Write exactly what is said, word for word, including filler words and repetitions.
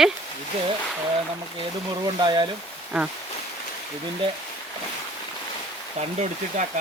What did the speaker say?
ഇത് ഏ, നമുക്ക് ഏത് മുറിവുണ്ടായാലും ആ. ഇതിന്റെ തണ്ടൊടിച്ചിട്ട് ആ.